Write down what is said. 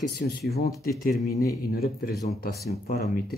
Question suivante, déterminer une représentation paramétrique.